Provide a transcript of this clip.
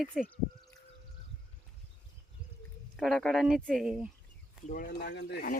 कडा कडा नीचे. डोळ्याला लागेल रे. आणि.